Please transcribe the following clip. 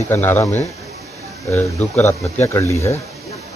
का नारा में डूबकर आत्महत्या कर ली है।